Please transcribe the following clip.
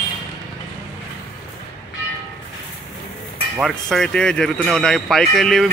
Works అయితే జరుగుతూనే ఉన్నాయి. పైకి వెళ్ళి.